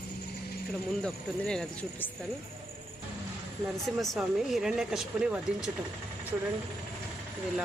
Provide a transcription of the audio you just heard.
ఇక్కడ ముందు ఒకటి ఉంది, నేను అది చూపిస్తాను. నరసింహస్వామి హిరణ్యకశిపుని వధించటం చూడండి, ఇది ఇలా.